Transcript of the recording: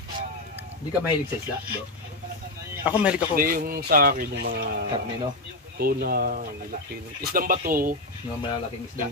Hindi ka mahilig sa isda, do? Ako, mahilig ako. Hindi, yung sa akin, yung mga Karne, no? Tuna, yellowfin. Isdang bato. Mga malalaking isda.